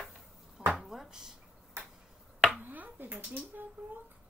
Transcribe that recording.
Hope it works. What happened? The finger broke?